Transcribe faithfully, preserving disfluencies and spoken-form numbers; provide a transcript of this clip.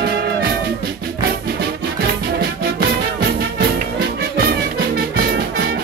(no speech)